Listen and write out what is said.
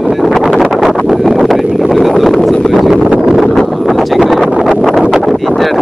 ഫ്രെയിമിന്റെ ഉള്ളിലെന്തോ സംഭവിച്ചു.